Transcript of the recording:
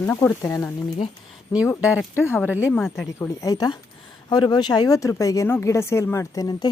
ಕೊಡ್ತೇನೆ ನಾನು ನಿಮಗೆ. ನೀವು ಡೈರೆಕ್ಟ್ ಅವರಲ್ಲಿ ಮಾತಾಡಿಕೊಳ್ಳಿ, ಆಯಿತಾ? ಅವರು ಬಹುಶಃ 50 ರೂಪಾಯಿಗೇನೋ ಗಿಡ ಸೇಲ್ ಮಾಡ್ತೇನೆ ಅಂತ.